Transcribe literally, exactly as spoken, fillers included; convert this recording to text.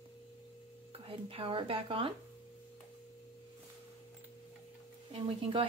Go ahead and power it back on. And we can go